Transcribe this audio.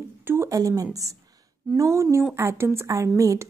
Two elements. No new atoms are made.